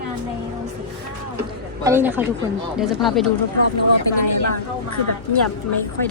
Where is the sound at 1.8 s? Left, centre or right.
Centre.